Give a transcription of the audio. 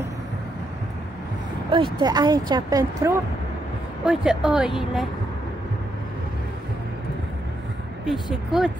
Uite aici pentru, uite oile, pisicuțe.